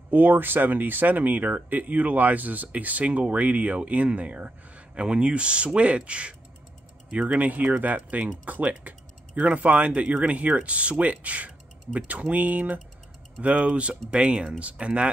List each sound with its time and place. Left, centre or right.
0.1 s speech: right